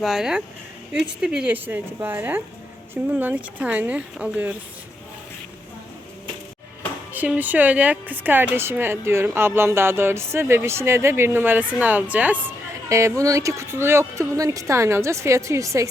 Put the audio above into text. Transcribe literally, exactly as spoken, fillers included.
İtibaren. üç de bir yaşından itibaren. Şimdi bundan iki tane alıyoruz. Şimdi şöyle kız kardeşime diyorum, ablam daha doğrusu, bebişine de bir numarasını alacağız. Ee, bunun iki kutulu yoktu. Bundan iki tane alacağız. Fiyatı yüz seksen.